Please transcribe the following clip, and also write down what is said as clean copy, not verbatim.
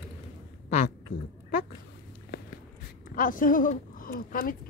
パクパク。あ、そう。噛みつき。